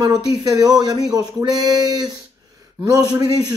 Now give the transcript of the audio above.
Noticia de hoy, amigos culés. No os olvidéis.